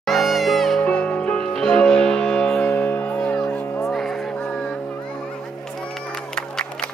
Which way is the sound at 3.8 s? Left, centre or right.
Centre.